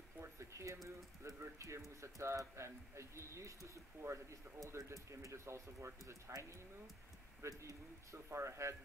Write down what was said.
Supports the QEMU, libvirt QEMU setup, and we used to support, at least the older disk images also work with a TinyEMU, but we moved so far ahead.